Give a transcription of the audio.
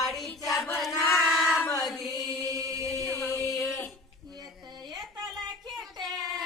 वाडीच्या बनामधी. येत येतला खेटे.